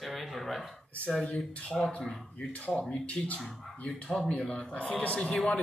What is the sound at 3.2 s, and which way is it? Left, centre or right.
Speech, centre.